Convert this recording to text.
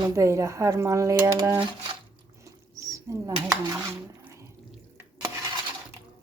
Böyle harmanlayalım. Bismillahirrahmanirrahim.